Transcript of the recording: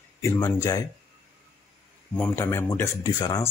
Iliman Ndiaye moom tamit mu def différence.